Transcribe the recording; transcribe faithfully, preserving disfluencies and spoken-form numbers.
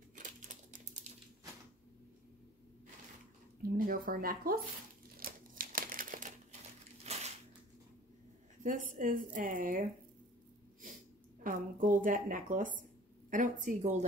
I'm gonna go for a necklace. This is a um, Goldette necklace. I don't see Goldette.